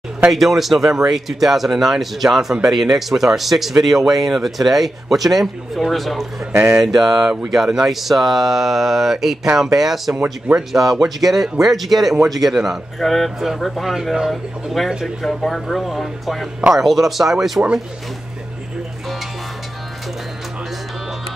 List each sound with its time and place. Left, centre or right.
0.3 s speech: centre
6.5 s speech: right
6.8 s speech: centre